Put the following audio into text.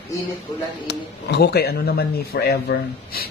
Init, ulan, init. Ako kay ano naman ni forever.